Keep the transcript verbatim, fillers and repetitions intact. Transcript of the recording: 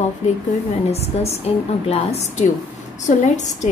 Of liquid meniscus in a glass tube. So let's take.